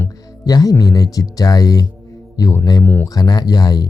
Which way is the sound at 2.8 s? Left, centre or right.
Left.